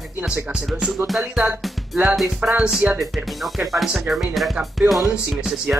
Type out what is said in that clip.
Argentina se canceló en su totalidad. La de Francia determinó que el Paris Saint-Germain era campeón sin necesidad